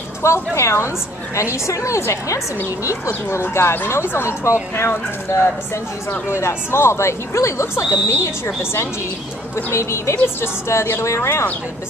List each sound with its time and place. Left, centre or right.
0.2 s a woman's voice: left
1.3 s a woman's voice: left
3.3 s a woman's voice: left
4.2 s speech: left
4.7 s a woman's voice: left
6.3 s speech: left
9.7 s speech: left
10.1 s a woman's voice: left